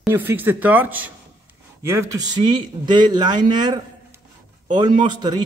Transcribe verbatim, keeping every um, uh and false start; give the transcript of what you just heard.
When you fix the torch, you have to see the liner almost reach.